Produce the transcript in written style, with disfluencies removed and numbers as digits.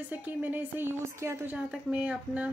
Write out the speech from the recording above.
जैसे कि मैंने इसे यूज़ किया तो जहाँ तक मैं अपना